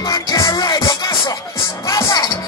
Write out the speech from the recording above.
Man can ride, Papa.